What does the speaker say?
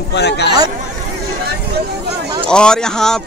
और यहाँ।